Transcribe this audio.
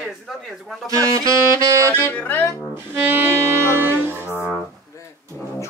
Diesi, do diesis. Quando fa si, fai re, mi, do diesis.